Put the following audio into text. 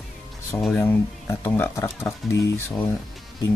sol yang atau nggak kerak-kerak di sol.